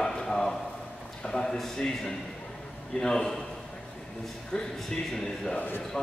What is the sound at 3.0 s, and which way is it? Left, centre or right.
Speech, centre.